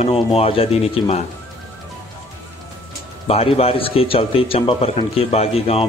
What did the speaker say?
व मुआवजा देने की मांग। भारी बारिश के चलते चंबा प्रखंड के बागी गांव।